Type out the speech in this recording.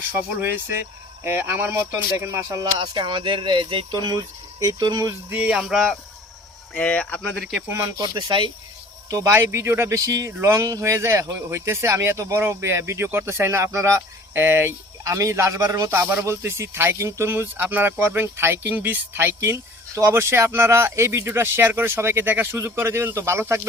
সফল হয়েছে আমার মতন। দেখেন মাশাল্লাহ, আজকে আমাদের যে তরমুজ, এই তরমুজ দিয়ে আমরা আপনাদেরকে প্রমাণ করতে চাই। তো ভাই, ভিডিওটা বেশি লং হয়ে যায় হইতেছে, আমি এত বড় ভিডিও করতে চাই না। আপনারা আমি লাস্টবারের মতো আবার বলতেছি, থাইকিং তরমুজ আপনারা করবেন, থাইকিং বীজ থাইকিন। তো অবশ্যই আপনারা এই ভিডিওটা শেয়ার করে সবাইকে দেখার সুযোগ করে দেবেন। তো ভালো থাকবেন।